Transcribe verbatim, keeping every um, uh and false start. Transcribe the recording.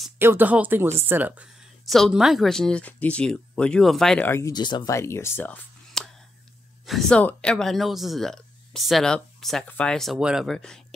It was, the whole thing was a setup. So my question is, did you, were you invited or you just invited yourself? So everybody knows this is a setup, sacrifice, or whatever.